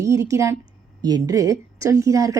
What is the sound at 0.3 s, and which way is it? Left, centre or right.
A woman's voice, centre.